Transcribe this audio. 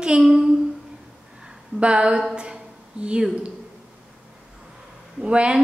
Thinking about you. When.